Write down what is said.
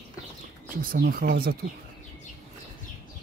Tu sa nachádza tu.